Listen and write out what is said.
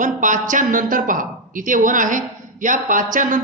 पण 5च्या नंतर पहा, इथे 1 आहे, या 5च्या नंतर.